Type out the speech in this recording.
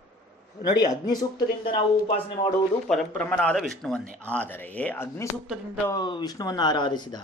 ನೋಡಿ, ಅಗ್ನಿಸೂಕ್ತದಿಂದ ನಾವು ಉಪಾಸನೆ ಮಾಡುವುದು ಪರಬ್ರಹ್ಮನಾದ ವಿಷ್ಣುವನ್ನೇ. ಆದರೆ ಅಗ್ನಿಸೂಕ್ತದಿಂದ ವಿಷ್ಣುವನ್ನು ಆರಾಧಿಸಿದಾಗ.